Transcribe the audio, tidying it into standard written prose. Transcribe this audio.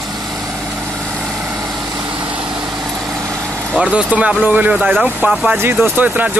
और दोस्तों मैं आप लोगों के लिए बता देता हूँ, पापा जी दोस्तों इतना।